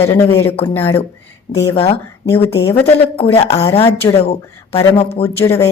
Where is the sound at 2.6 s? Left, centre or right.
Centre.